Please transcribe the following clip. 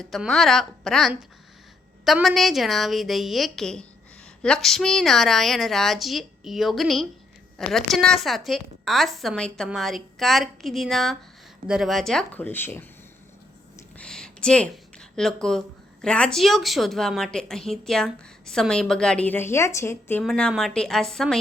તમારા ઉપરાંત તમને જણાવી દઈએ કે લક્ષ્મીનારાયણ રાજયોગની રચના સાથે આ સમય તમારી કારકિર્દીના દરવાજા ખુલશે. જે લોકો રાજયોગ શોધવા માટે અહીં ત્યાં સમય બગાડી રહ્યા છે, તેમના માટે આ સમય.